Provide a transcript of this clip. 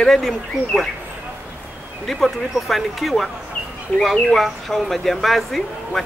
Weledi mkubwa ndipo tulipofanikiwa kuwaua hao majambazi.